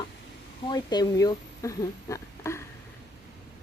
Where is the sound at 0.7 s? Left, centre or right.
Centre.